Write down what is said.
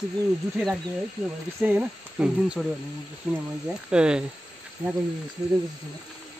चाहिँ जुठै राखिदियो है, त्यो भएपछि चाहिँ होइन दिन छोड्यो भन्ने सुने मैले चाहिँ। ए। यहाँको यो स्लोगन जस्तो छैन।